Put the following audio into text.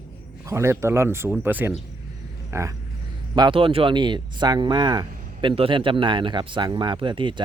คอเลสเตอรอล0%บ่าวโทนช่วงนี้สั่งมาเป็นตัวแทนจำหน่ายนะครับ สั่งมาเพื่อที่จะ